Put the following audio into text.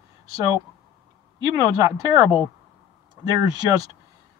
So, even though it's not terrible, there's just